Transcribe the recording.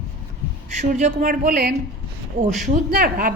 সূর্যকুমার বলেন, ওষুধ না।